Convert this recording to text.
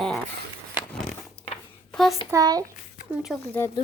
Poster. Çok güzel.